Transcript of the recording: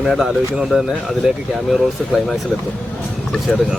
ആലോചിക്കുന്നതുകൊണ്ട് തന്നെ അതിലേക്ക് cameo Rolls ക്ലൈമാക്സിലെത്തും. തീർച്ചയായിട്ടും കാണാം.